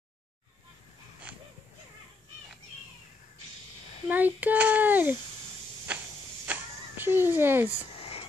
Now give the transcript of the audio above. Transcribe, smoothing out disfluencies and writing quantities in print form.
My God! Jesus.